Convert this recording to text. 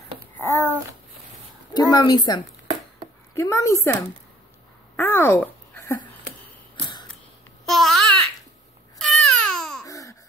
Give mommy some. Give mommy some. Ow.